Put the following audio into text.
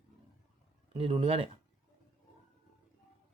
นี่ดูเนื้อเนี่ย